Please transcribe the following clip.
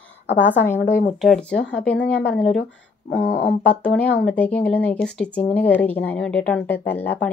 അപ്പോൾ ആ സമയം കൊണ്ട് പോയി മുറ്റം അടിച്ചു. അപ്പോൾ ഇന്ന് ഞാൻ പറഞ്ഞില്ലൊരു 10 മണിയാകുമ്പോഴത്തേക്കെങ്കിലും എനിക്ക് സ്റ്റിച്ചിങ്ങിന് കയറിയിരിക്കണം. അതിന് വേണ്ടിയിട്ടാണ് കേട്ടോ ഇപ്പോൾ എല്ലാ പണി.